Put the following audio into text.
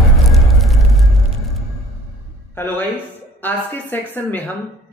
hello guys, आज के section में हम